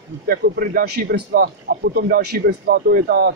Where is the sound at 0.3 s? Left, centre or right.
Right.